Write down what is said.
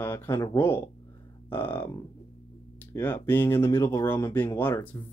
kind of role. Yeah, being in the mutable realm and being water, it's